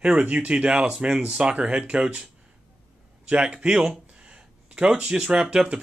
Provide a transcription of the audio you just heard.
Here with UT Dallas men's soccer head coach Jack Peile. Coach just wrapped up the